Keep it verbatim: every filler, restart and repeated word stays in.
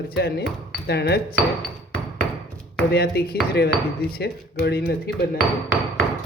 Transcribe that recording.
મરચાં અને ધાણા જ છે. હવે આ તીખી જ રહેવા દીધી છે, ગળી નથી બનાવી.